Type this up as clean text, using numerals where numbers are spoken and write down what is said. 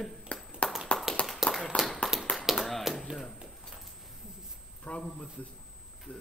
All right. Good job. Problem with the